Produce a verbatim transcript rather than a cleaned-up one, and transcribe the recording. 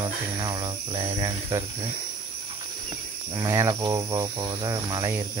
பார்த்திங்கன்னா அவ்வளோ கிளியரன்ஸாக இருக்குது. மேலே போக போக போக தான் மலை இருக்குது.